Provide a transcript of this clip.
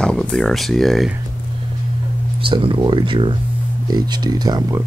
Tablet, the RCA 7 Voyager HD tablet.